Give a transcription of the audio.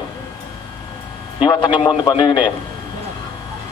ಇವತ್ತು ನಿಮ್ಮ ಮುಂದೆ ಬಂದಿದ್ದೀನಿ.